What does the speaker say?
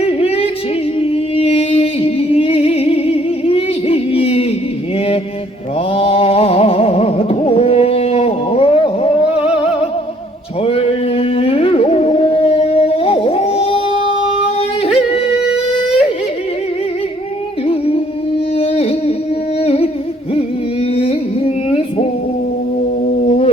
절로.